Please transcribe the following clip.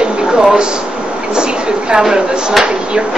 Because you can see through the camera there's nothing here.